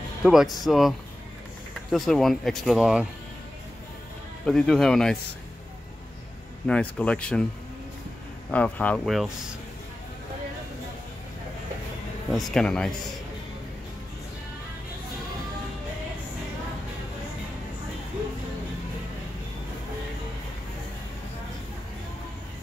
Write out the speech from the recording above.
$2, so just a one extra dollar. But they do have a nice, nice collection of Hot Wheels. That's kind of nice.